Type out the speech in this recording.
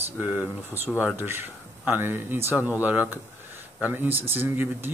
Nüfusu vardır. Hani insan olarak yani sizin gibi değil.